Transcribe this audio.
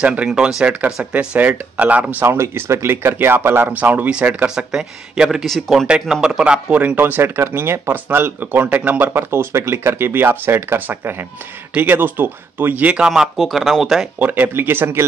Ringtone set कर सकते हैं। Set alarm sound, इस पर क्लिक करके आप अलार्म साउंड भी सेट कर सकते हैं, या फिर किसी कॉन्टैक्ट नंबर पर आपको रिंगटोन सेट करनी है, personal contact number पर, तो उस पर क्लिक करके भी आप सेट कर सकते हैं। ठीक है दोस्तों, तो ये काम आपको करना होता है। और एप्लीकेशन के